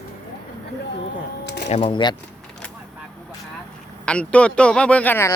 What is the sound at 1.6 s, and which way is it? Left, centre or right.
Speech, left.